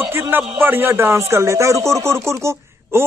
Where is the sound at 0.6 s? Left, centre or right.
Right.